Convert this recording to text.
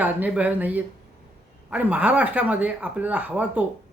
अजनबी नाही आहेत आणि महाराष्ट्रामध्ये आपल्याला हवा तो.